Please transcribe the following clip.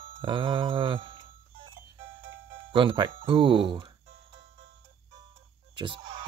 Go in the pipe. Ooh. Just.